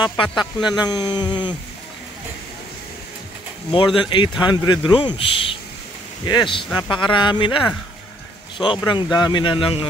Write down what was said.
Patak na ng more than 800 rooms. Yes, napakarami na. Sobrang dami na ng